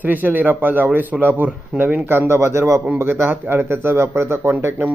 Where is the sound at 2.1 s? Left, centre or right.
Right.